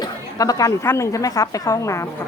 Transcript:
กรรมการอีกท่านหนึ่งใช่ไหมครับ ไปเข้าห้องน้ำครับ